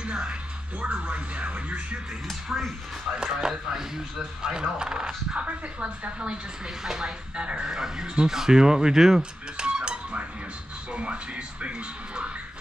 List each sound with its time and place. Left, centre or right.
0.0 s music: right
1.0 s speech: right
2.2 s speech: centre
3.2 s speech: centre
6.8 s speech: centre
9.7 s cutlery: right
10.9 s speech: right